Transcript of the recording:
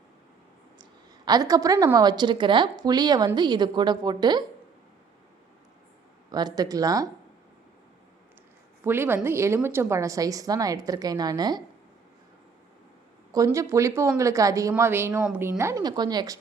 அதுக்கப்புறம் நம்ம வச்சுருக்கிற புளியை வந்து இது கூட போட்டு வறுத்துக்கலாம். புளி வந்து எலுமிச்சம்பழம் சைஸ் தான் நான் எடுத்திருக்கேன். நான் கொஞ்சம் புளிப்பு உங்களுக்கு அதிகமாக வேணும் அப்படின்னா நீங்கள் கொஞ்சம்.